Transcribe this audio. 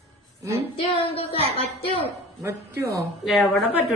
പറ്റും, ഞങ്ങൾക്കൊക്കെ പറ്റും. പറ്റുമോ? എവിടെ പറ്റും?